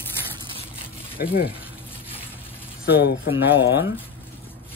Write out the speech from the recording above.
Okay, so from now on,